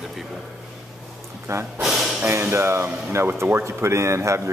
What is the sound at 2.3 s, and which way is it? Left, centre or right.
Speech, right.